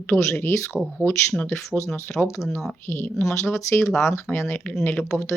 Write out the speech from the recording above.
Дуже різко, гучно, дифузно зроблено. І, ну, можливо, це іланг, моя нелюбов до.